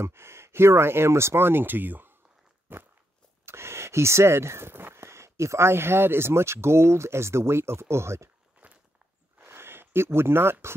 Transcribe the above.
Here I am responding to you. He said, if I had as much gold as the weight of Uhud, it would not